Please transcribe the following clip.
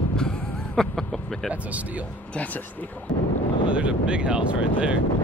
Oh, man. That's a steal. That's a steal. Oh, there's a big house right there.